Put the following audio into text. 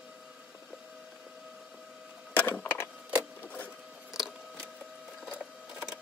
(no speech)